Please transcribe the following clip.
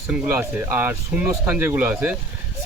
গুলো আছে আর শূন্যস্থান যেগুলো আছে।